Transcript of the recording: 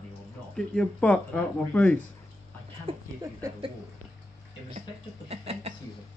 Get your butt out of my face. I cannot give you that award. In respect of the fence you have.